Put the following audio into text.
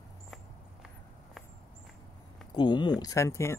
古木参天。